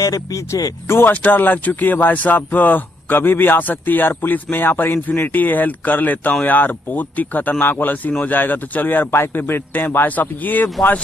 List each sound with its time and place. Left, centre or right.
0.0 s speech: left
0.8 s speech: left
1.1 s speech: left